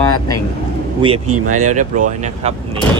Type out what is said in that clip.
ว่าแต่ง VIP มาให้แล้วเรียบร้อยนะครับนี่